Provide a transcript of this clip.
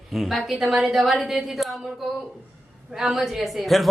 બાકી તમારે દવા લીધેથી તો આ મણકો આમ જ રહેશે. ફેરફાર.